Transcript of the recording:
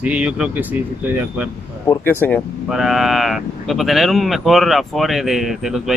Sí, yo creo que sí, sí estoy de acuerdo. ¿Por qué, señor? Para tener un mejor afore de los vehículos.